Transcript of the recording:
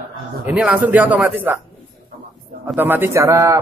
Ini langsung dia otomatis, Pak. Otomatis cara.